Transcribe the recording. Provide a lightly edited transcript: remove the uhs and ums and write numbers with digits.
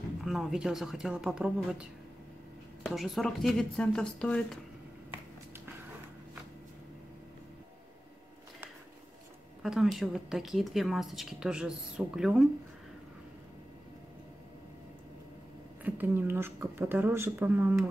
Но увидела, захотела попробовать. Тоже 49 центов стоит. Потом еще вот такие две масочки тоже с углем. Это немножко подороже, по-моему.